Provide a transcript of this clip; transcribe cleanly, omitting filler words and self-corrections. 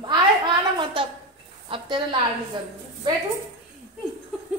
आए आना मत अब तेरे लाड़ नहीं करूंगी। बैठू।